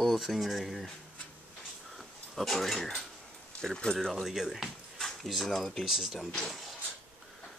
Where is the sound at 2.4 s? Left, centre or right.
Centre.